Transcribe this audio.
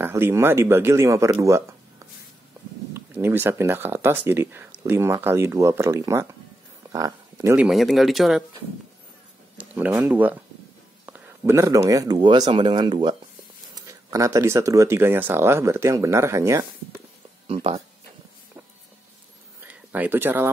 Nah, 5 dibagi 5 per 2. Ini bisa pindah ke atas jadi 5 kali 2 per 5. Nah, ini 5-nya tinggal dicoret. Sama dengan 2. Bener dong ya, 2 sama dengan 2. Karena tadi 1, 2, 3-nya salah, berarti yang benar hanya 4. Nah, itu cara